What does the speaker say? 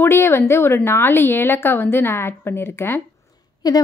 கூடயே வந்து ஒரு 4 ஏலக்காய் வந்து நான் ஆட் பண்ணியிருக்கேன். இதை